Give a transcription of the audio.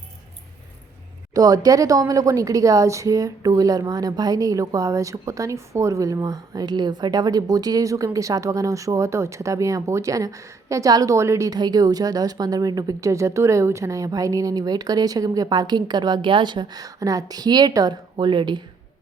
તો અત્યારે તો અમે લોકો નીકળી ગયા છીએ ટુ વ્હીલરમાં અને ભાઈને એ લોકો આવે છે પોતાની ફોર વ્હીલમાં, એટલે ફટાફટ પહોંચી જઈશું, કેમ કે 7 વાગ્યાનો શો હતો, છતાં બી અહીંયા પહોંચ્યા ને ત્યાં ચાલુ તો ઓલરેડી થઈ ગયું છે. 10-15 મિનિટનું પિક્ચર જતું રહ્યું છે અને અહીંયા ભાઈની એની વેઇટ કરીએ છીએ, કેમ કે પાર્કિંગ કરવા ગયા છે. અને આ થિયેટર ઓલરેડી.